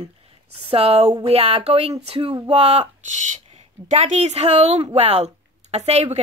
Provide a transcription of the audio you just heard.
So we are going to watch Daddy's Home. Well, I say we're going